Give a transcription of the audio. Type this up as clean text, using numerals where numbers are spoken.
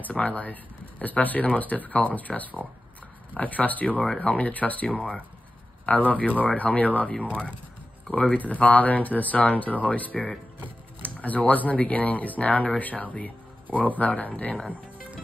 Of my life, especially the most difficult and stressful. I trust you, Lord. Help me to trust you more. I love you, Lord. Help me to love you more. Glory be to the Father, and to the Son, and to the Holy Spirit, as it was in the beginning, is now, and ever shall be, world without end. Amen.